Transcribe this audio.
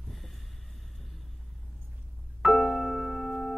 (no speech)